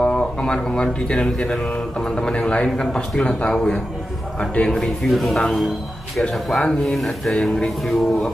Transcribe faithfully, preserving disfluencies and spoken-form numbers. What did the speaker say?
Kemarin-kemarin di channel-channel teman-teman yang lain kan pastilah tahu ya, ada yang review tentang P L sapu angin, ada yang review.